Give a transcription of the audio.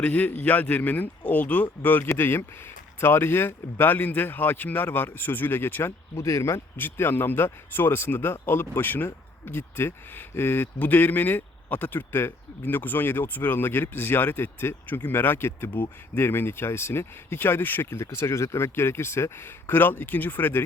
Tarihi Yel Değirmeni'nin olduğu bölgedeyim. Tarihe Berlin'de hakimler var sözüyle geçen bu değirmen ciddi anlamda sonrasında da alıp başını gitti. Bu değirmeni Atatürk de 1917 31 Aralık'ında gelip ziyaret etti. Çünkü merak etti bu değirmenin hikayesini. Hikaye de şu şekilde, kısaca özetlemek gerekirse Kral 2. Frederick.